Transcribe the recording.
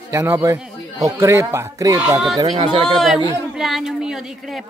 Ya no, pues. O crepas, crepas, que te vengan a hacer crepas aquí. Cumpleaños mío, di crepas.